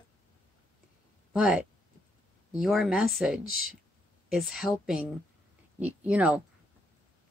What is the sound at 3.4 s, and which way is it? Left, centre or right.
Speech, left.